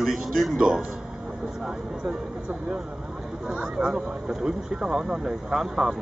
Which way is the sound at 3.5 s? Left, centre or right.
Centre.